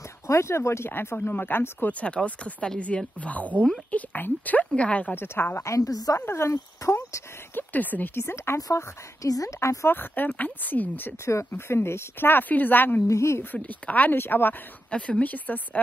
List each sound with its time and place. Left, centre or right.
0.3 s speech: left
1.9 s speech: left
5.1 s speech: left
5.6 s a woman's voice: left
6.1 s speech: left
7.5 s speech: left
8.7 s speech: left
9.8 s speech: left
11.5 s speech: left
13.1 s speech: left
13.6 s speech: left
14.9 s speech: centre